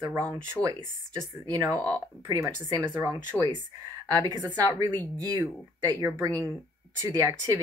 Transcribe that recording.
the wrong choice. Just, you know, pretty much the same as the wrong choice, because it's not really you that you're bringing to the activity.